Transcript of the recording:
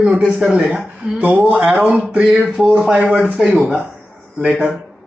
Notice कर लेगा तो वो अराउंड 3, 4, 5 वर्ड्स का ही होगा लेटर।